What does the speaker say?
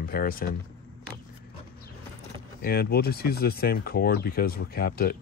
Comparison. And we'll just use the same cord because we're capped at